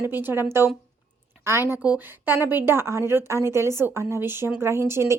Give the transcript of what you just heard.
కనిపించడంతో ఆయనకు తన బిడ్డ అనిరుద్ అని తెలుసు అన్న విషయం గ్రహించింది.